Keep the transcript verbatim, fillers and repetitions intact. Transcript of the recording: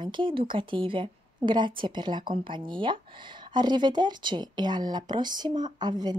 Anche educative. Grazie per la compagnia, arrivederci e alla prossima avventura.